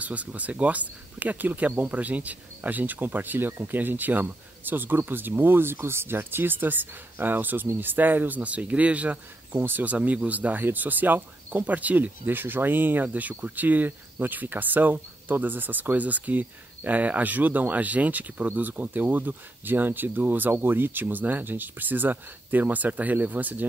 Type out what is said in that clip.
Pessoas que você gosta, porque aquilo que é bom pra gente, a gente compartilha com quem a gente ama. Seus grupos de músicos, de artistas, os seus ministérios, na sua igreja, com os seus amigos da rede social. Compartilhe, deixa o joinha, deixa o curtir, notificação, todas essas coisas que ajudam a gente que produz o conteúdo diante dos algoritmos, né? A gente precisa ter uma certa relevância diante